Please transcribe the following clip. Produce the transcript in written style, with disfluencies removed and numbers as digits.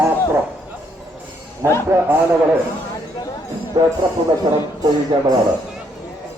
മാത്രം മറ്റ് ആനകളെ ക്ഷേത്ര പ്രദക്ഷിണം ചെയ്യിക്കേണ്ടതാണ്.